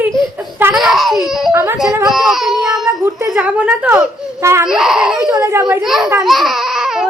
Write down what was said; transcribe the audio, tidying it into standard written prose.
Tata যাচ্ছি। আমার ছেলে ভাবছে ওকে নিয়ে আমরা ঘুরতে যাবো না তো, তাই আমি ওকে ফেলেই চলে যাবো, এই জন্য আমি কাঁদছি। ও।